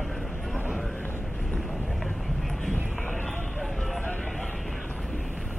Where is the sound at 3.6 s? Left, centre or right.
Centre.